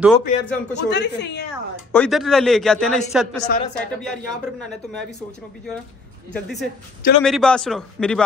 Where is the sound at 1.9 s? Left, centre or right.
Centre.